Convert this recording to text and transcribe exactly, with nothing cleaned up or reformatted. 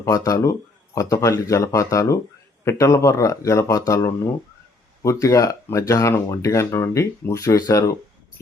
జలపాతాలు, కొత్తపల్లి జలపాతాలు, పిట్టలబొర్ర జలపాతాలను పూర్తిగా మధ్యాహ్నం ఒంటి గంట నుండి మూసివేశారు.